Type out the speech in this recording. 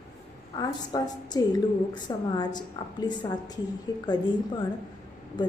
आसपासचे लोक, समाज, आपली साथी हे कधीही पण.